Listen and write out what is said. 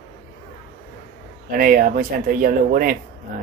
Ở đây Vân Sang thử giao lưu với anh em.